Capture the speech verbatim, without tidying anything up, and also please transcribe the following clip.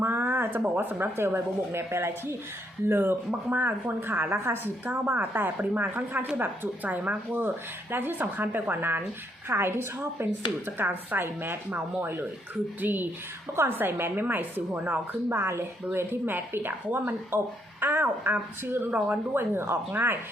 มาก จะบอกว่าสำหรับเจลใบบัวบกเนี่ยเป็นอะไรที่ love มากๆทุกคนค่ะราคา สี่สิบเก้า บาท แต่ปริมาณค่อนข้างที่แบบจุใจมากเวอร์ และที่สำคัญไปกว่านั้น ใครที่ชอบเป็นสิวจากการใส่แมสเมาส์มอยเลย คือดี เมื่อก่อนใส่แมสใหม่ๆสิวหัวหนองขึ้นบานเลยบริเวณที่แมสปิดอะเพราะว่ามันอบอ้าวอับชื้นร้อนด้วยเหงื่อออกง่าย